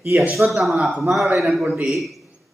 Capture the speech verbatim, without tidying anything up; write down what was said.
ఈ అశ్వత్థామ నా కుమారుడైనటువంటి.